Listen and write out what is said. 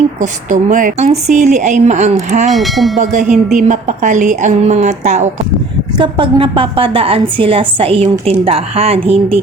Customer. Ang sili ay maanghang, kumbaga hindi mapakali ang mga tao kapag napapadaan sila sa iyong tindahan. Hindi.